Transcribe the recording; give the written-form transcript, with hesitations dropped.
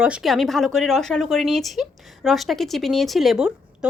রসকে আমি ভালো করে রস আলু করে নিয়েছি, রসটাকে চিপে নিয়েছি লেবুর। তো।